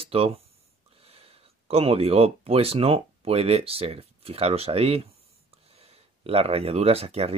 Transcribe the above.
Esto, como digo, pues no puede ser. Fijaros ahí, las rayaduras aquí arriba.